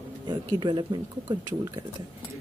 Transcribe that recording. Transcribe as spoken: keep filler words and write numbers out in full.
की डेवलपमेंट को कंट्रोल करता है।